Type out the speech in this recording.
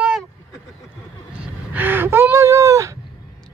Oh my god.